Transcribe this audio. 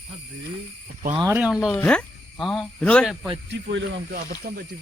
അത് പാറയാണല്ലോ അത്. ഏ? ആ. വിനോദേ? പറ്റിപ്പോയില്ലോ, നമുക്ക് അബദ്ധം പറ്റി.